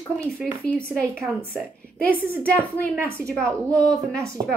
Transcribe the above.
Coming through for you today, Cancer. This is definitely a message about love, a message about